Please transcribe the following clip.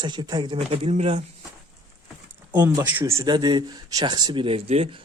Çəkib təqdim edə bilmirəm. 10 daş kürsüdədir, şəxsi bir evdir.